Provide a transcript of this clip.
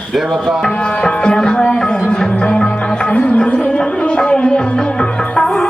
ದೇವತಾ. ನಮ್ಮ ರಂಗನ.